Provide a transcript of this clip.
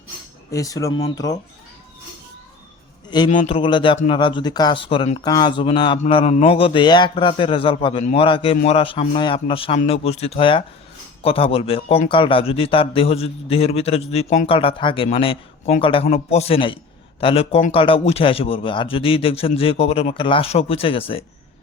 এই ছিল মন্ত্র। এই মন্ত্রগুলো দিয়ে আপনারা যদি কাজ করেন, কাজ হবে না, আপনারা নগদে এক রাতে রেজাল্ট পাবেন। মরাকে মরা সামনে আপনার সামনে উপস্থিত হয়ে কথা বলবে। কঙ্কালটা যদি তার দেহের ভিতরে যদি কঙ্কালটা থাকে, মানে কঙ্কালটা এখনও পচে নাই, তাহলে কঙ্কালটা উঠে এসে পড়বে। আর যদি দেখছেন যে কবরের মুখে লাশও পচে গেছে,